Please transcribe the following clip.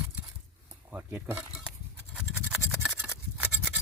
ขอดเกล็ดก่อน